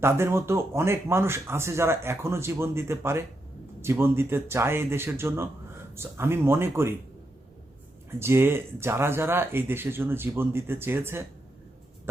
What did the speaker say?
তাদের মতো অনেক মানুষ আছে যারা এখনো জীবন দিতে পারে, জীবন দিতে চায় এই দেশের জন্য। আমি মনে করি যে যারা যারা এই দেশের জন্য জীবন দিতে চেয়েছে।